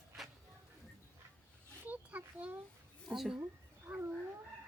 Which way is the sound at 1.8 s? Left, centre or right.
Right.